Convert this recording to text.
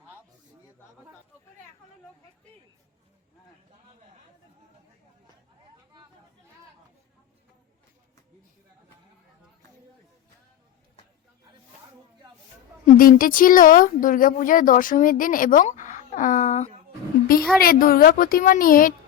দিনটি ছিল দুর্গাপূজার দশমীর দিন এবং বিহারে দুর্গা প্রতিমা নিয়ে।